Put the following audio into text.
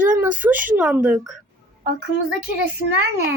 Nasıl ışınlandık? Arkamızdaki resimler ne?